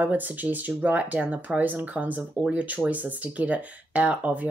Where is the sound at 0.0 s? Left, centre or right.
Right.